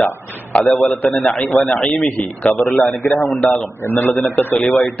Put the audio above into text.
അതേപോലെ തന്നെ നഈമിഹി, ഖബറിൽ അനുഗ്രഹം ഉണ്ടാകും എന്നുള്ളതിനൊക്കെ തെളിവായിട്ട്.